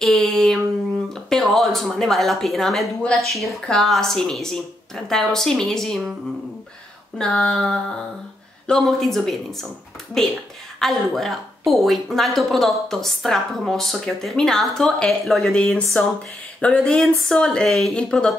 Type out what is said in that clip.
Però insomma ne vale la pena, a me dura circa 6 mesi, 30 euro 6 mesi, lo ammortizzo bene insomma. Bene, allora, poi un altro prodotto strapromosso che ho terminato è l'olio denso. L'olio denso è il prodotto